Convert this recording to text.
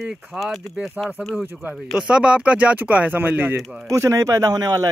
खाद बेसार सभी हो चुका है भैया। तो सब आपका जा चुका है समझ लीजिए, कुछ नहीं पैदा होने वाला है।